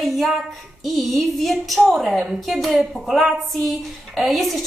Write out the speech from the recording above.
Jak i wieczorem, kiedy po kolacji jest jeszcze